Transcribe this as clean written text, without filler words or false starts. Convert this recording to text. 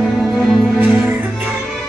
(no speech)